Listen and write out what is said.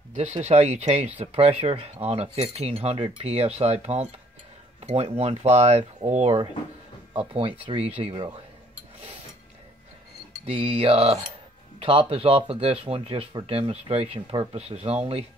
This is how you change the pressure on a 1500 PSI pump, 0.15 or a 0.30. The top is off of this one just for demonstration purposes only.